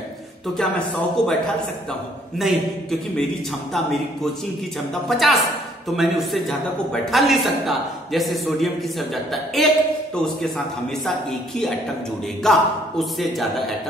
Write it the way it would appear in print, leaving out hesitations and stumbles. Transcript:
तो क्या मैं 100 को बैठा सकता हूं? नहीं, क्योंकि मेरी क्षमता, मेरी कोचिंग की क्षमता 50, तो मैंने उससे ज्यादा को बैठा नहीं सकता। जैसे सोडियम की संयोजकता 1, तो उसके साथ हमेशा एक ही एटम जुड़ेगा, उससे ज्यादा एटम।